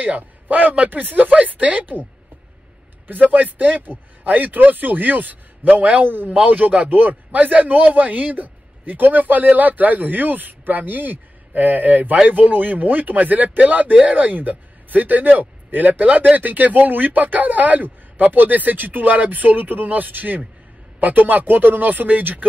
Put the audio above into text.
Mas precisa faz tempo. Precisa faz tempo. Aí trouxe o Rios, não é um mau jogador, mas é novo ainda. E como eu falei lá atrás, o Rios, pra mim, vai evoluir muito, mas ele é peladeiro ainda. Você entendeu? Ele é peladeiro, tem que evoluir pra caralho, pra poder ser titular absoluto do nosso time, pra tomar conta do nosso meio de campo.